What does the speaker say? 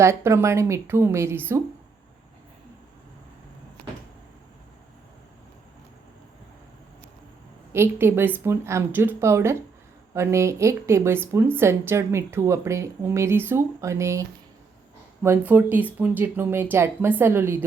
સ્વાદ પ્રમાણે મીઠું ઉમેરીશું. 1 ટેબલસ્પૂન આમચૂર પાવડર અને 1 ટેબલસ્પૂન સંચળ મીઠું આપણે ઉમેરીશું અને 1/4 ટીસ્પૂન જેટલું મેં ચાટ મસાલો લીધો.